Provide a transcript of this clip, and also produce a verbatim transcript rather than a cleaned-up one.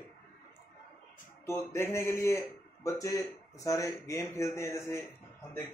तो देखने के लिए बच्चे सारे गेम खेलते हैं, जैसे हम देखते।